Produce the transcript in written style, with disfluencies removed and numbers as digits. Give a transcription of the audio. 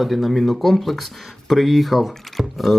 Один амінокомплекс приїхав.